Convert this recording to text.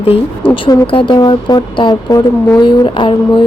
দিই। ঝুমকা দেওয়ার পর তারপর ময়ূর আর ময়ূর।